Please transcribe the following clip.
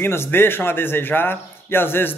Deixam a desejar e às vezes.